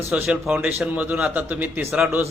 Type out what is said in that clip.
Social फाउंडेशनमधून आता तुम्ही तिसरा डोस.